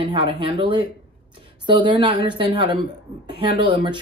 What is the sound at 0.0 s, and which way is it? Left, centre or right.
Speech, right.